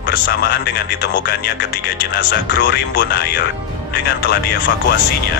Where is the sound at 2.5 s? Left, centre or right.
Left.